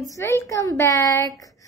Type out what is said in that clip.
Welcome back.